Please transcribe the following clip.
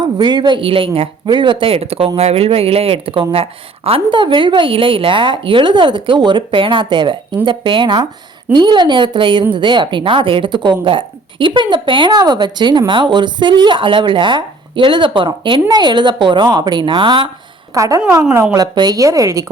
வில்வ இலைங்க. வில்வத்தை எடுத்துக்கோங்க, வில்வ இலையை எடுத்துக்கோங்க. அந்த வில்வ இலையில் எழுதுறதுக்கு ஒரு பேனா தேவை. இந்த பேனா நீல நிறத்தில் இருந்தது அப்படின்னா அதை எடுத்துக்கோங்க. இப்போ இந்த பேனாவை வச்சு நம்ம ஒரு சிறிய அளவில் எழுத போகிறோம். என்ன எழுத போகிறோம் அப்படின்னா, கடன் வாங்கினவங்கள பெயர் எழுதிக்கோ.